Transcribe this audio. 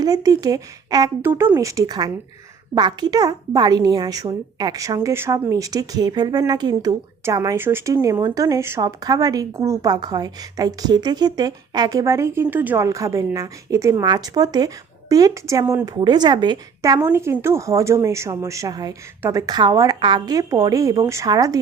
বিকেলের দিকে এক দুটো মিষ্টি খান, বাকিটা বাড়ি নিয়ে আসুন। একসঙ্গে সব মিষ্টি খেয়ে ফেলবেন না কিন্তু। জামাই ষষ্ঠীর নেমন্তন্নে সব খাবারই গুরুপাক হয়, তাই খেতে খেতে একেবারেই কিন্তু জল খাবেন না। এতে মাঝপথে পেট যেমন ভরে যাবে, তেমনই কিন্তু হজমের সমস্যা হয়। তবে খাওয়ার আগে, পরে এবং সারাদিন।